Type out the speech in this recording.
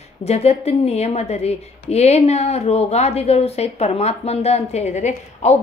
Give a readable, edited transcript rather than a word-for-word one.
ಜಗತ್ತಿನ ನಿಯಮದ ರೀ. ಏನು ರೋಗಾದಿಗಳು ಸಹಿತ ಪರಮಾತ್ಮಂದ ಅಂತ ಹೇಳಿದರೆ ಅವು.